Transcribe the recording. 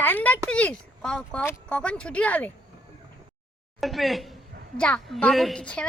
Time দেখতেছিস? কখন ছুটি হবে? যা বাবুর কি ছেলে।